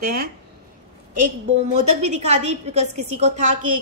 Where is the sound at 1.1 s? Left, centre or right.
Right.